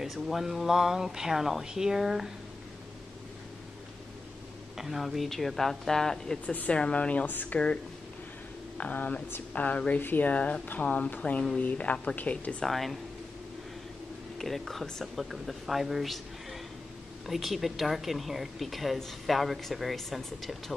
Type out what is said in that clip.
There's one long panel here, and I'll read you about that. It's a ceremonial skirt. It's a raffia palm plain weave applique design. Get a close-up look of the fibers. They keep it dark in here because fabrics are very sensitive to